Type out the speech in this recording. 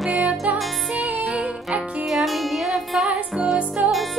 Pedacinho é que a menina faz gostosinho.